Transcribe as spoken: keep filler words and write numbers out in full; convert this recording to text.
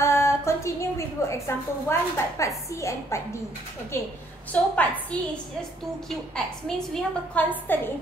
Uh, continue with example one, but part C and part D. Okay, so part C is just two q x, means we have a constant in.